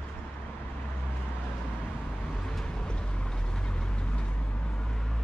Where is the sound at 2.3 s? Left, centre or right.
Centre.